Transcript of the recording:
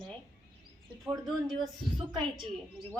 नाही, ही फोड 2 दिवस सुकायची आहे, म्हणजे.